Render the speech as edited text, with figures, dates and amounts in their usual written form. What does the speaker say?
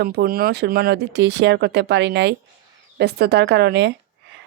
সম্পূর্ণ সুরমা নদীটি শেয়ার করতে পারি নাই ব্যস্ততার কারণে।